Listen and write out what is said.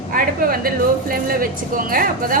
அடுப்பை வந்து லோ ஃப்ளேமில் வச்சுக்கோங்க. அப்போ தான்